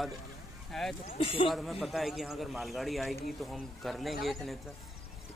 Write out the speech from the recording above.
उसके बाद हमें पता है कि हाँ अगर मालगाड़ी आएगी तो हम कर लेंगे इतने तक।